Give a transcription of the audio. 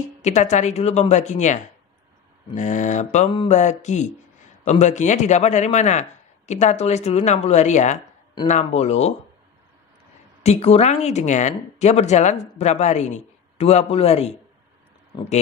Kita cari dulu pembaginya. Nah, pembagi. Pembaginya didapat dari mana? Kita tulis dulu 60 hari ya. 60 dikurangi dengan, dia berjalan berapa hari ini? 20 hari. Oke.